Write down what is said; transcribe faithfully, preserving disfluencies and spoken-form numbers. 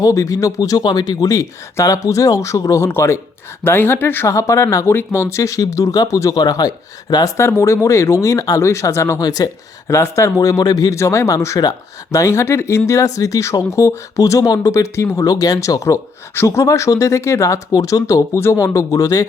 বিভিন্ন পুজো কমিটিগুলি তারা পুজোয় অংশগ্রহণ করে। দাঁইহাটের সাহাপাড়া নাগরিক মঞ্চে শিব দুর্গা পুজো করা হয়। রাস্তার মোড়ে মোড়ে রঙিন আলোয় সাজানো হয়েছে। রাস্তার মোড়ে মোড়ে ভিড় জমায় মানুষেরা। দাঁইহাটের ইন্দিরা স্মৃতি সংঘ পুজো মণ্ডপের থিম হলো জ্ঞানচক্র। শুক্রবার সন্ধ্যে থেকে রাত পর্যন্ত পুজো মণ্ডপগুলোতে।